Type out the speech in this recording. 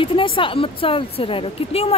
कितने साल से रह रहे हो? कितनी उम्र?